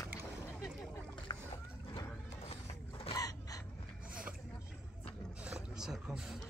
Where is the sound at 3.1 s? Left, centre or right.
Left.